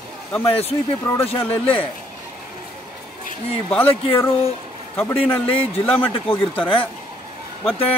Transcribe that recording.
ನಮ್ಮ SVP ಪ್ರೌಢಶಾಲೆಯಲ್ಲಿ ಈ ಬಾಲಕಿಯರು ಕಬಡ್ಡಿನಲ್ಲಿ ಜಿಲ್ಲಾ ಮಟ್ಟಕ್ಕೆ ಹೋಗಿರ್ತಾರೆ. ಮತ್ತು